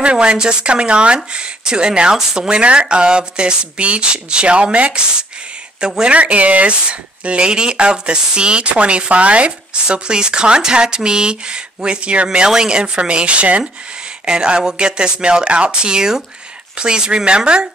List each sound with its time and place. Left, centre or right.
0.0 s speech: right
2.6 s speech: right
5.8 s speech: right
6.1 s speech: right
9.8 s speech: right
12.4 s speech: right
14.2 s speech: right